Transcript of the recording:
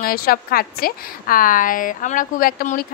সব খাচ্ছে। আর আমরা খুব একটা মুড়ি।